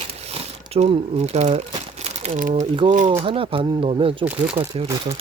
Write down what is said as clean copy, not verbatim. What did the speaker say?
좀 그러니까 이거 하나 반 넣으면 좀 그럴 것 같아요. 그래서.